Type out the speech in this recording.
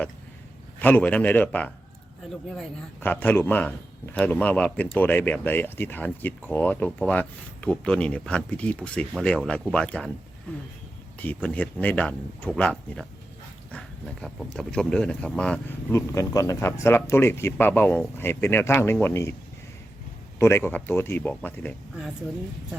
ถ้ารูปไปน้ำในเด้อป้า ถ่ายรูปไม่ไหวนะ ครับถ้าหลุดมาว่าเป็นตัวใดแบบใดอธิษฐานจิตขอตัวเพราะว่าถูกตัวนี้เนี่ยผ่านพิธีปลุกเสกมาแล้วหลายครูบาอาจารย์ อืม ที่เพิ่นเฮ็ดในด้านโชคลาภนี่ละนะครับผมท่านผู้ชมเด้อนะครับ มาลุ้นกันก่อนนะครับสำหรับตัวเลขที่ป้าเบ้าให้เป็นแนวทางในงวดนี้ ตัวใดก็ครับตัวที่บอกมาที่แรก 50